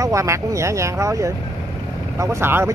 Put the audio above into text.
Qua mặt cũng nhẹ nhàng thôi gì, đâu có sợ đâu.